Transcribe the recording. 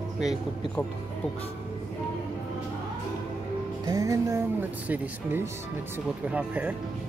where you could pick up books. Then let's see this place. Let's see what we have here.